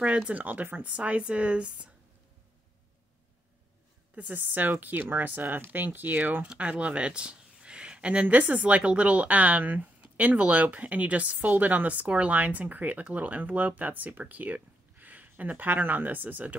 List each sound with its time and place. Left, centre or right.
0.0 s a woman's voice: right
4.1 s speech: right
6.4 s speech: right